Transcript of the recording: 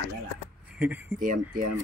แล้วล่ะ เตรียม